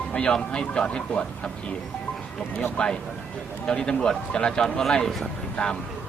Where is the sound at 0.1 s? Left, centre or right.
Left.